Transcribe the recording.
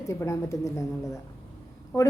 എത്തിപ്പെടാൻ പറ്റുന്നില്ല എന്നുള്ളതാണ്.